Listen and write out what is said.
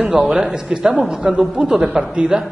Ahora es que estamos buscando un punto de partida.